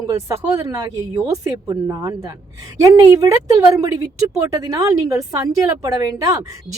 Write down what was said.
உங்கள் சகோதரனாகிய யோசேப்பு நான் தான். என்னை இவ்விடத்தில் வரும்படி விற்று போட்டதினால் நீங்கள் சஞ்சலப்பட வேண்டாம்.